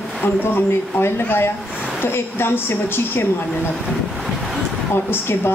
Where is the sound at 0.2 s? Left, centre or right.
Left.